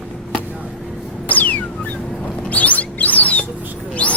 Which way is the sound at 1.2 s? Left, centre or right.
Left.